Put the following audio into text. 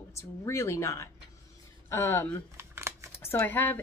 It's really not. So I have